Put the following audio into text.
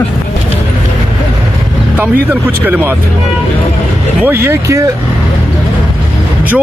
तमहीदन कुछ कलिमात, वो ये कि जो।